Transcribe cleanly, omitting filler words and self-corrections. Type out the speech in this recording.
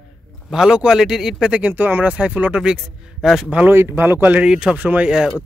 ভালো কোয়ালিটির ইট পেতে কিন্তু আমরা সাইফুল অটোব্রিক্স ভালো ইট, ভালো কোয়ালিটির ইট সবসময়।